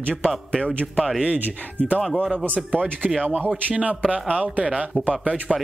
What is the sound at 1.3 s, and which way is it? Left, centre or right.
Speech, right.